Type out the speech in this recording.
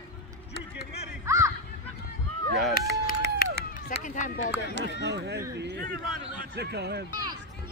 Jude, get ready. Yes. Second time ball don't Look how heavy. Turn around and watch. Look how heavy.